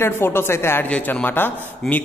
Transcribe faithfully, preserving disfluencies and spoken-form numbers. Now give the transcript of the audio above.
Photos అయితే add చేయొచ్చు అనమాట. మీకు.